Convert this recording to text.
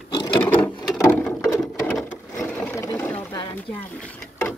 برم گرم.